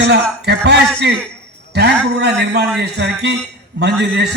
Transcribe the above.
Capacity tank కూడా నిర్మాణం చేయడానికి మంజూరు చేసి.